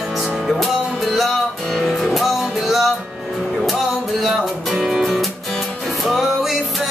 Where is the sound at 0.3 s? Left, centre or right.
Centre.